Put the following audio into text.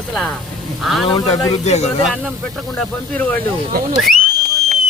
అసలు ఆనం అంటే అభివృద్ధే కదా. అన్నం పెట్టకుండా పంపిరు వాళ్ళు.